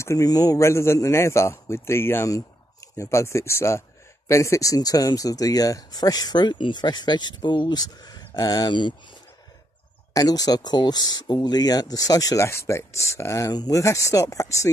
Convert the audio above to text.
Going to be more relevant than ever with the both its benefits in terms of the fresh fruit and fresh vegetables, and also, of course, all the social aspects. We'll have to start practicing.